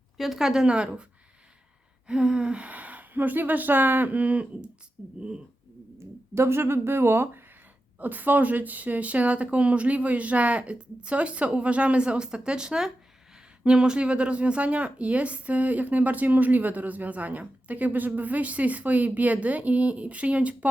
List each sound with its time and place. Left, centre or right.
0.2 s speech: centre
0.7 s speech: right
2.0 s speech: right
5.0 s speech: centre
6.3 s speech: right
7.9 s speech: right